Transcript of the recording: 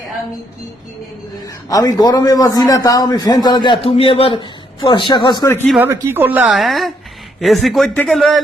আমি কি কিনে নিয়েছি। আমি গরমে বাঁচি না, তাও আমি ফ্যান চালাতে, আর তুমি এবার পয়সা খরচ করে কিভাবে কি করলা? হ্যাঁ, এসি কই থেকে লয়ে?